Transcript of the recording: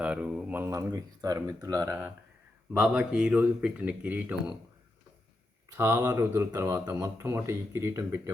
మనల్ని అనుగ్రహిస్తారు మిత్రులారా. బాబాకి ఈరోజు పెట్టిన కిరీటం చాలా రోజుల తర్వాత మొట్టమొదటి ఈ కిరీటం పెట్టే.